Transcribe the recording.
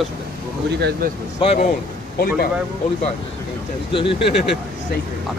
What do you guys mess with? Bible only. Holy Bible. Holy Bible. Sacred.